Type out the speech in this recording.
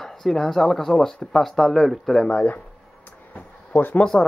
Siinähän se alkaisi olla sitten, päästään löylyttelemään ja vois.